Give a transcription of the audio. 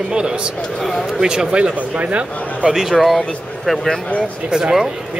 Models, which are available right now. Oh, these are all the programmable as well? We